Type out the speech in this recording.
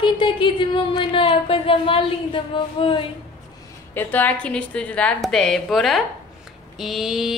Quem tá aqui de Mamãe Noel, coisa mais linda, mamãe. Eu tô aqui no estúdio da Débora e